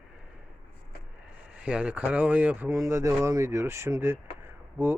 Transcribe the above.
Yani karavan yapımında devam ediyoruz. Şimdi bu